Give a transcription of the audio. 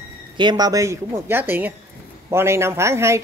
Kem 3B gì cũng một giá tiền nha. Bò này nằm khoảng.